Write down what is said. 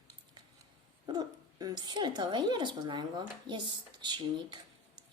Fioletowej, nie rozpoznałem go. Jest silnik.